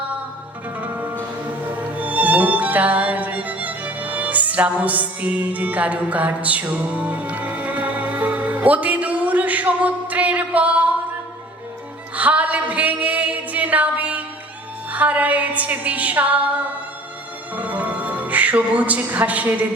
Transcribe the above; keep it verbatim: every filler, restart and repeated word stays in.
মুক্তার শ্রাবস্তির কারুকার্য। অতি দূর সমুদ্রের পর হাল ভেঙে যে নাবিক হারায়েছে দিশা, সবুজ ঘাসের।